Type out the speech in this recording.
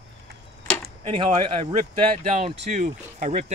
Anyhow, I ripped that down too. I ripped